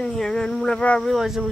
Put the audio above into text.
In here, and then whenever I realized it was